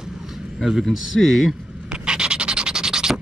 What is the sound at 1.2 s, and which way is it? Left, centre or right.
Speech, centre.